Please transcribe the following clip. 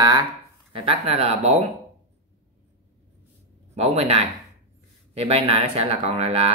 Là thầy tách nó là 4. 4 bên này. Thì bên này nó sẽ là còn lại là.